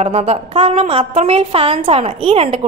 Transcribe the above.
കാരണം അത്രമേൽ ഫാൻസ് ആണ് ഈ രണ്ട്.